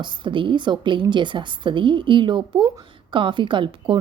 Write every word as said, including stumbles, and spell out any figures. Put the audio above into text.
వస్తుంది. So clean చేసేస్తుంది. ఈలోపు కాఫీ కలుపుకో.